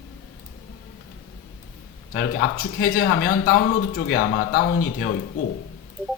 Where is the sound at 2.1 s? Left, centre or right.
Left.